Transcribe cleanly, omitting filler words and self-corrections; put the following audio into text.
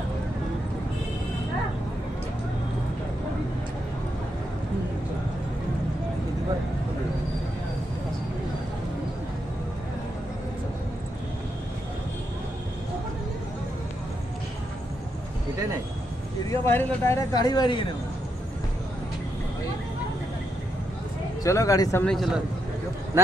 এটাই নাই। এদিকে বাইরে ডাইরেক্ট গাড়ি বাইরে গেলে। চলো, গাড়ির সামনেই চলো।